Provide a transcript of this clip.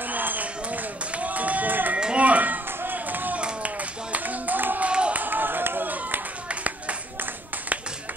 4.